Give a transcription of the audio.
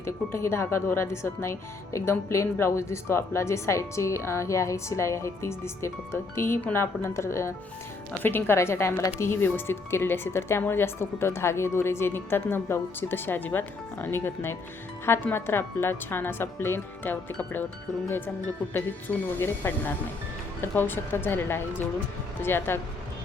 ते कुठंही धागा दोरा दिसत नाही, एकदम प्लेन ब्लाऊज दिसतो आपला. जे साईडची हे आहे शिलाई आहे तीच दिसते फक्त, तीही पुन्हा आपण नंतर फिटिंग करायच्या टायमाला तीही व्यवस्थित केलेली असते. तर त्यामुळे जास्त कुठं धागे दोरे जे निघतात ना ब्लाऊजचे तसे अजिबात निघत नाहीत. हात मात्र आपला छान असा प्लेन त्यावरती कपड्यावरती फिरून घ्यायचा, म्हणजे कुठंही चून वगैरे पडणार नाही. तर पाहू शकता झालेला आहे जोडून. तर जे आता.